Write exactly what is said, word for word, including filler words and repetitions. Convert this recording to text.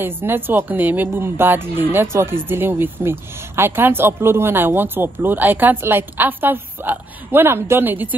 Network na-emegbu m badly. Network is dealing with me. I can't upload when I want to upload. I can't, like, after uh, when I'm done editing.